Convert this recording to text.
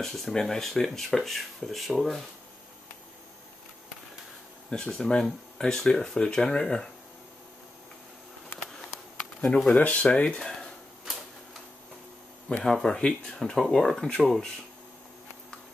This is the main isolating switch for the solar. This is the main isolator for the generator. Then over this side we have our heat and hot water controls.